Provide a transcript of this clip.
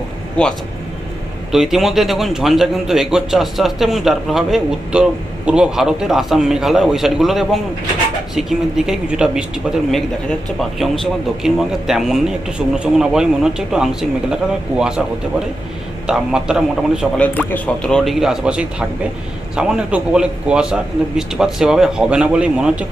কুয়াশা। তো ইতিমধ্যে দেখুন ঝঞ্ঝা কিন্তু এগোচ্ছে আস্তে আস্তে এবং যার প্রভাবে উত্তর পূর্ব ভারতের আসাম, মেঘালয় ওই সাইডগুলোতে এবং সিকিমের দিকে কিছুটা বৃষ্টিপাতের মেঘ দেখা যাচ্ছে। বাকি অংশে এবং দক্ষিণবঙ্গে তেমন নেই, একটু শুকনো শুকনো আবহাওয়াই মনে হচ্ছে, একটু আংশিক মেঘলা, কুয়াশা হতে পারে। তাপমাত্রা মোটামুটি সকালের দিকে 17 ডিগ্রি আশেপাশেই থাকবে। সামান্য একটু উপকূলে কুয়াশা, কিন্তু বৃষ্টিপাত সেভাবে হবে না বলেই মনে হচ্ছে।